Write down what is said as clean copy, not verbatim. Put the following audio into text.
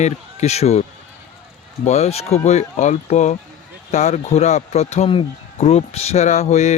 কিশোর। বয়স খুবই অল্প, তার ঘোড়া প্রথম গ্রুপ সেরা হয়ে।